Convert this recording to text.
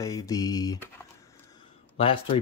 Save the last three.